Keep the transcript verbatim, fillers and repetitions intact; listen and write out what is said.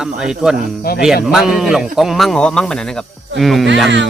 ไอ้ต้นเรียนมั่งหลงกองมั่งหอมั่งมันนั่นนะครับ อืม ยัง